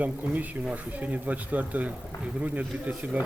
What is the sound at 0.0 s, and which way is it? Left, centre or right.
A man's voice, right.